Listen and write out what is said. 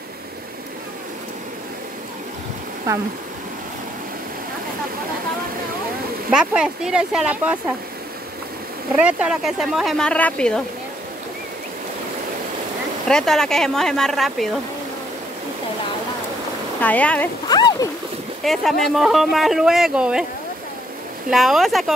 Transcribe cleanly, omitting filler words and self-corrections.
Vamos. Va pues, tírense a la poza. Reto a la que se moje más rápido. Reto a la que se moje más rápido. Allá, ¿ves? ¡Ay! Esa me mojó más luego, ¿ves? La osa con